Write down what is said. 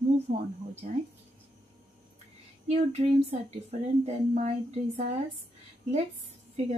Move on हो जाएं। Your dreams are different than my desires. Let's figure.